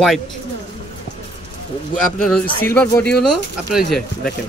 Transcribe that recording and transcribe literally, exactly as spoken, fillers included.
White, আপনার silver body হলো আপনার এই যে দেখেন।